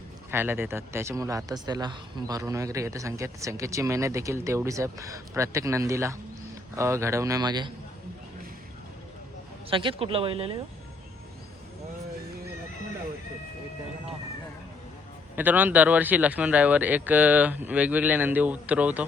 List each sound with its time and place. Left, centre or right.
0.3 s speech: centre
9.6 s speech: centre
15.4 s speech: centre